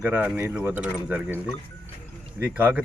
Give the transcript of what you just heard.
దగ్గర నీళ్లు వదలడం జరిగింది. ఇది.